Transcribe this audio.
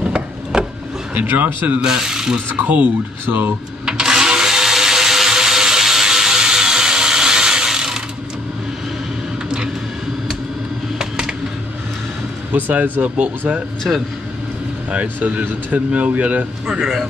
And Josh said that that was cold, so. What size bolt was that? 10. All right, so there's a 10 mil we got to. We're going to have